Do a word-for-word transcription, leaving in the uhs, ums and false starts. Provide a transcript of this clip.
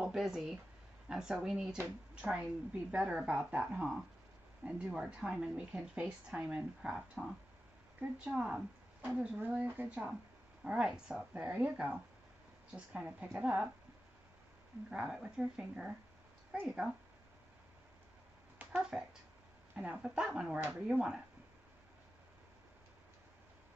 Busy, and so we need to try and be better about that, huh? And do our time, and we can FaceTime and craft, huh? Good job. That is really a good job. All right, so there you go. Just kind of pick it up and grab it with your finger. There you go. Perfect. And now put that one wherever you want it.